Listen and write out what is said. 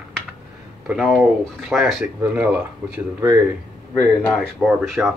Pinaud Classic Vanilla, which is a very, very nice barbershop.